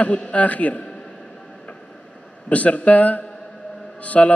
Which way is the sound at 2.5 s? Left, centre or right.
Left.